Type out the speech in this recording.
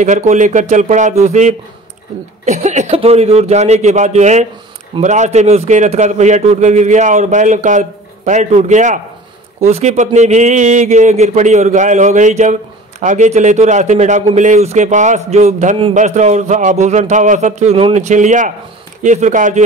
घर को लेकर चल पड़ा। दूसरी थोड़ी दूर जाने के बाद जो है रास्ते में उसके रथ का पहिया टूट कर गिर गया और बैल का पैर टूट गया। उसकी पत्नी भी गिर पड़ी और घायल हो गई। जब आगे चले तो रास्ते में डाकू मिले। उसके पास जो धन, वस्त्र और आभूषण था वह सब उन्होंने छीन लिया। इस प्रकार जो।